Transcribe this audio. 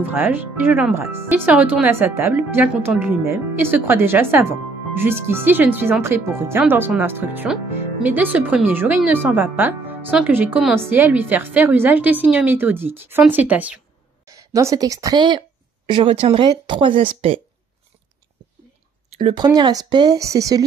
Ouvrage et je l'embrasse. Il s'en retourne à sa table, bien content de lui-même, et se croit déjà savant. Jusqu'ici, je ne suis entrée pour rien dans son instruction, mais dès ce premier jour, il ne s'en va pas sans que j'ai commencé à lui faire faire usage des signes méthodiques. Fin de citation. Dans cet extrait, je retiendrai trois aspects. Le premier aspect, c'est celui